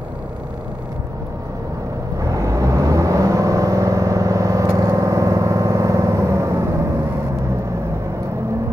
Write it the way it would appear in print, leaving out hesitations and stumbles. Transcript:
(no speech)